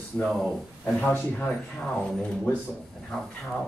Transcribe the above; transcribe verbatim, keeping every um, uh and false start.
Snow, and how she had a cow named Whistle, and how cow.